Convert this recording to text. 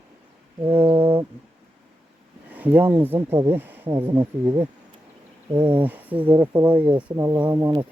Yalnızım tabi her zamanki gibi. Sizlere kolay gelsin. Allah'a emanet.